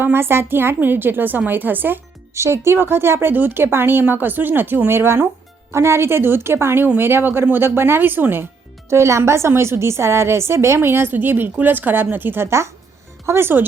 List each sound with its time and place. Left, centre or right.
0.0 s a woman's voice: right
2.3 s a woman's voice: right
8.9 s a woman's voice: right